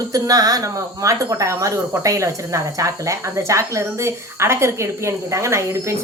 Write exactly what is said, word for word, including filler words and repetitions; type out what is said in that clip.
கொளுத்துன்னா நம்ம மாட்டு கொட்டாய் மாதிரி ஒரு கொட்டையில் வச்சுருந்தாங்க சாக்கில். அந்த சாக்கில் இருந்து அடக்கருக்கு எடுப்பியான்னு கேட்டாங்க. நான் எடுப்பேன்னு.